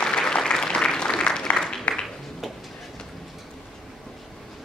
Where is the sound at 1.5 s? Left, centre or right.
Centre.